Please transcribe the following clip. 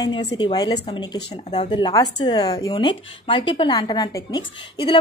University wireless communication, அதாவது last unit multiple antenna techniques. இதில்.